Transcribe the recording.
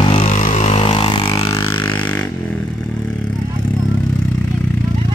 (no speech)